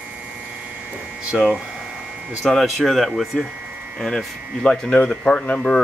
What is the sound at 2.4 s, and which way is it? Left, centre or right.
Speech, centre.